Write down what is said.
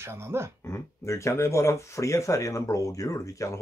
Godkännande. Mm. Nu kan det vara fler färger än blå och gul. Vi kan